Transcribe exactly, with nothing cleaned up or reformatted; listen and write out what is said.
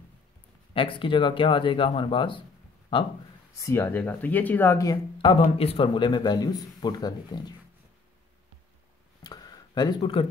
X की जगह क्या आ जाएगा हमारे पास, अब c आ जाएगा। तो ये चीज़ आ गई है। अब हम इस फार्मूले में वैल्यूज़ पुट कर लेते हैं जी, वैल्यूज़ पुट करते।